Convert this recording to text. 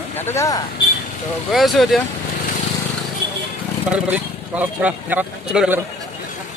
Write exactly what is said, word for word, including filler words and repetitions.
তো গৈ আছোঁ এতিয়া।